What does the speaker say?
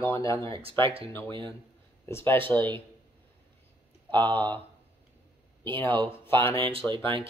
Going down there expecting to win, especially, you know, financially banking.